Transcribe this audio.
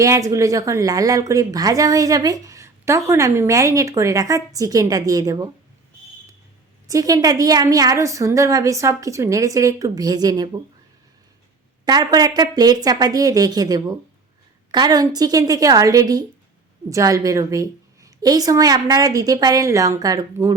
পেঁয়াজগুলো যখন লাল লাল করে ভাজা হয়ে যাবে তখন আমি ম্যারিনেট করে রাখা চিকেনটা দিয়ে দেব। চিকেনটা দিয়ে আমি আরও সুন্দরভাবে সব কিছু নেড়েচেড়ে একটু ভেজে নেব। তারপর একটা প্লেট চাপা দিয়ে রেখে দেব, কারণ চিকেন থেকে অলরেডি জল বেরোবে। এই সময় আপনারা দিতে পারেন লঙ্কার গুঁড়ো।